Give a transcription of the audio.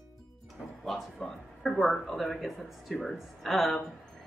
Lots of fun. Hard work, although I guess that's two words.